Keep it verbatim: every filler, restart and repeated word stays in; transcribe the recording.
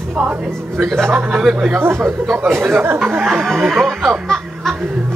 So you get something in it when you got the doctor here. Doctor.